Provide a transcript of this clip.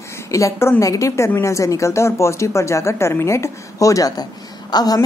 Electron negative terminal से निकलता है और पॉजिटिव पर जाकर टर्मिनेट हो जाता है। अब हमें